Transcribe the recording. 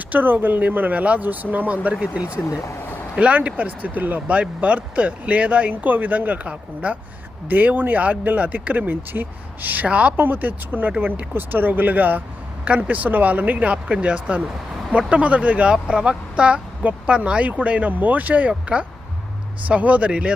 కుష్ఠరోగుల్ని మనం ఎలా చూస్తున్నామో అందరికీ తెలిసిందే. ఇలాంటి పరిస్థితుల్లో బై బర్త్ లేదా ఇంకో విధంగా కాకుండా దేవుని ఆజ్ఞలను అతిక్రమించి శాపము తెచ్చుకున్నటువంటి కుష్ఠరోగులుగా కనిపిస్తున్న వాళ్ళని జ్ఞాపకం చేస్తాను. మొట్టమొదటిగా ప్రవక్త గొప్ప నాయకుడైన మోషే యొక్క సహోదరి లేదా